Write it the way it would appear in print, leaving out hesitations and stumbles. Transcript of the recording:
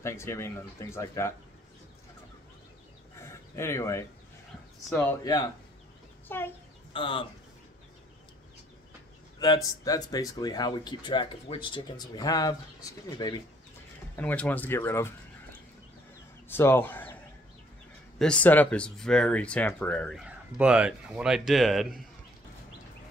Thanksgiving and things like that. Anyway, so yeah. Sorry. That's basically how we keep track of which chickens we have. Excuse me, baby. And which ones to get rid of. So this setup is very temporary, but what I did